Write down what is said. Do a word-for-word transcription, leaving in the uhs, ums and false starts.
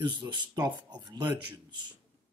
is the stuff of legends.